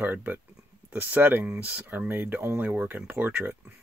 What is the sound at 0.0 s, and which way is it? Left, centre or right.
Speech, right.